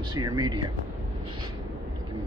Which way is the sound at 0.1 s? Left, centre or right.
Centre.